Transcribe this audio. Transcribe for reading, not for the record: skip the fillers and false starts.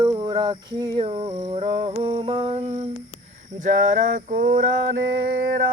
রাখিও রহমান, যারা কোরআনের।